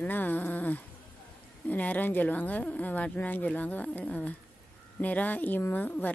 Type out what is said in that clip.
நிறம்னு சொல்லுவாங்க, வர்ணம்னு சொல்லுவாங்க. நிறா இம்மு.